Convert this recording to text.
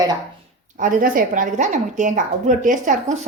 அதுதான் செய்ய போகிறோம். அதுக்கு தான் நமக்கு தேங்காய் அவ்வளோ டேஸ்ட்டாக இருக்கும்.